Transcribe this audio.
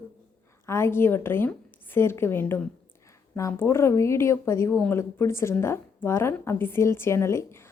ஆகியவற்றையும் சேர்க்க வேண்டும். நான் போடுற வீடியோ பதிவு உங்களுக்கு பிடிச்சிருந்தா வரன் அபிஷியல் சேனலை.